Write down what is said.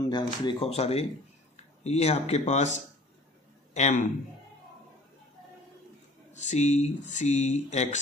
ध्यान से देखो आप सारे, ये है आपके पास M C C X।